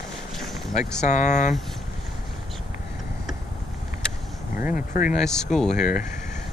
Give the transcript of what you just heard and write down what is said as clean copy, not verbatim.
Mic's on. We're in a pretty nice school here.